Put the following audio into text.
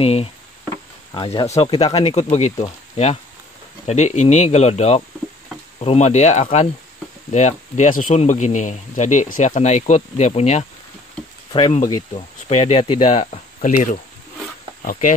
Nah, so kita akan ikut begitu ya. Jadi ini gelodok, rumah dia akan dia susun begini. Jadi saya kena ikut dia punya frame begitu supaya dia tidak keliru. Oke.